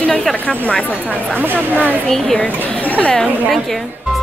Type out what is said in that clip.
You know, you got to compromise sometimes. I'm going to compromise and eat here. Hello, thank you.